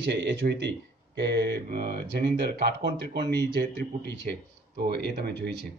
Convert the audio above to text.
છે એ જોઈ હતી કે જેની અંદર કાટકોણ ત્રિકોણની જે ત્રિપુટી છે તો એ તમે જોઈ છે.